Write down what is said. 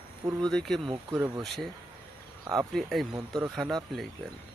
পূর্ব দিকে মুখ করে বসে আপনি এই মন্ত্রখানা আপনি লিখবেন।